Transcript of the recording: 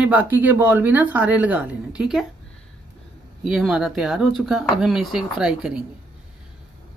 बाकी के बॉल भी ना सारे लगा लेने, ठीक है। ये हमारा तैयार हो चुका। अब हम इसे फ्राई करेंगे।